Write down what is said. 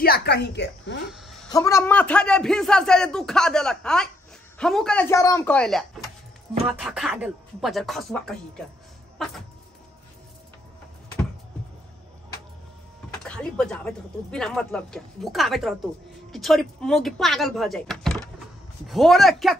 किया कहीं के हमरा माथा जे भिनसर से जे दुखा देलक। आय हमहूँ कहै छी आराम करै ले। माथा खा गेल बजर खसुआ कहीं के। खाली बजाबैत रहतौ बिना मतलब के, भुकाबैत रहतौ कि छोरी मौगी पागल भ जाए। भोरे के।